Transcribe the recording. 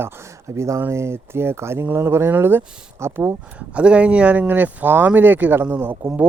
അപ്പോൾ ഇതാണ് ഇത്രയും കാര്യങ്ങളാണ് പറയാനുള്ളത്. അപ്പോൾ അത് കഴിഞ്ഞ് ഞാനിങ്ങനെ ഫാമിലേക്ക് കടന്ന് നോക്കുമ്പോൾ.